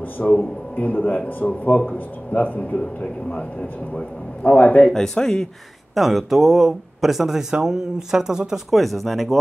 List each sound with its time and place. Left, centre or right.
0.2 s a man's voice: left
4.9 s speech: centre
5.9 s speech: centre
8.6 s speech: centre